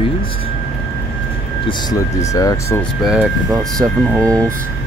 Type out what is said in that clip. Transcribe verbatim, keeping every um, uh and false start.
Just slid these axles back about seven holes.